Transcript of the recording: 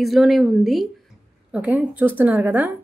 లోనే ఉంది. ఓకే, చూస్తున్నారు కదా.